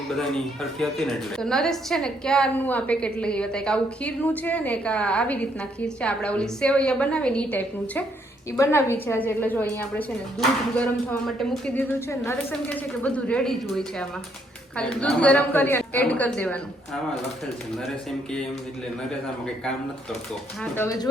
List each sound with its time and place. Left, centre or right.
0.1 s a woman's voice: centre
11.6 s a woman's voice: centre
20.7 s a woman's voice: centre